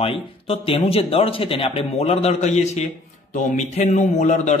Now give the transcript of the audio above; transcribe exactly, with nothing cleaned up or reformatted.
હોય તો તેનું જે દળ છે તેને આપણે મોલર દળ કહીએ છીએ. તો મિથેનનું મોલર દળ.